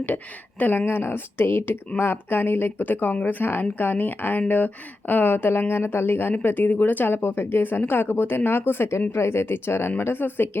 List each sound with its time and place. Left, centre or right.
0.6 s speech: left
0.9 s speech: left
8.9 s speech: left